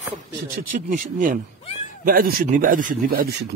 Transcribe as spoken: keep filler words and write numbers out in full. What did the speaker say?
شد شد شدني شدني أنا، بعد وشدني بعد وشدني بعد وشدني.